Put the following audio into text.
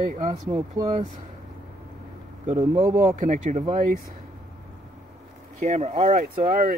Osmo Plus. Go to the mobile, connect your device. Camera. All right, so I